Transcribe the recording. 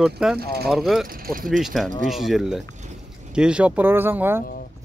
4dan, arg'i 35dan 550. Kelish olib boraverasan-ku, ha?